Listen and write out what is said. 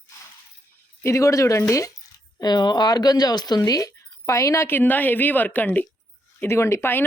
ఇది కూడా చూడండి, ఆర్గంజా వస్తుంది. పైన కింద హెవీ వర్క్ అండి. ఇదిగోండి, పైన.